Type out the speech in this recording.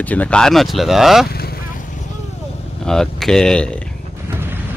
నచ్చింది, కారు నచ్చలేదా? ఓకే.